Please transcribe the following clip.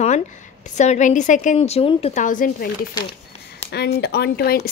On 22nd June 2024. And on